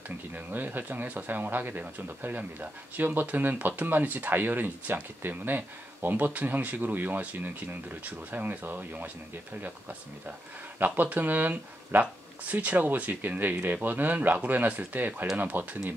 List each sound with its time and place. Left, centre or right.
0.5 s speech: right